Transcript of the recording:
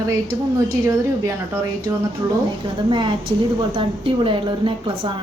Rate 320 രൂപയാണ് കേട്ടോ rate വന്നിട്ടുള്ളൂ. മാറ്റിൽ ഇതുപോലത്തെ അടിപൊളിയായിട്ടുള്ള ഒരു നെക്ലസ് ആണ്.